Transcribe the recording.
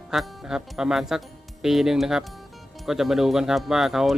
พักนะครับ ประมาณสักปีหนึ่งนะครับ ก็จะมาดูกันครับว่าเขา